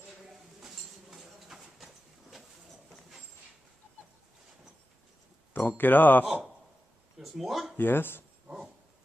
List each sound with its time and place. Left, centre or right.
0.6 s a sound: centre
5.5 s speech: left
7.2 s speech: centre
7.7 s speech: left